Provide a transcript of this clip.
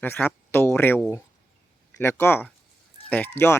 นะครับ โตเร็ว แล้วก็ แตกยอด